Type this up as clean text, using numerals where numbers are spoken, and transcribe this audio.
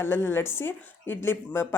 ಅಲ್ಲಲ್ಲಿ ಲಟ್ಟಿಸಿ ಇಡ್ಲಿ.